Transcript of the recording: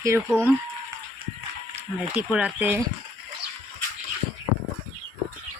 কীরকম ত্রিপুরাতে।